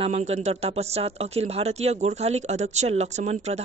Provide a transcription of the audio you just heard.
नामाङ्कन दर्ता पश्चात अखिल भारतीय गोर्खा लीग अध्यक्ष लक्ष्मण प्रधान।